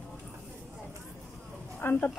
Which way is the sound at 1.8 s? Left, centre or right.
Left.